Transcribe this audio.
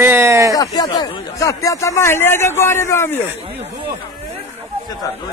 Essa pedra tá mais leve agora, meu amigo. Você tá doido?